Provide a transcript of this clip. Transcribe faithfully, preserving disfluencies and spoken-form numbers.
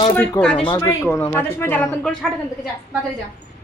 মারপিট করো না, মারপিট করো না, মারপিট কাজের সময় করো না। জ্বালাতন করে ষাট এখান থেকে যা, বাজারে যা।